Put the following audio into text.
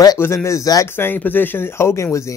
Bret was in the exact same position Hogan was in.